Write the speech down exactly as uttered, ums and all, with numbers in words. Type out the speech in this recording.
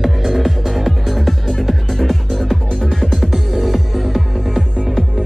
(no speech)